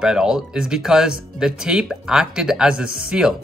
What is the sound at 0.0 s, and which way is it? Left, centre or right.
Speech, centre.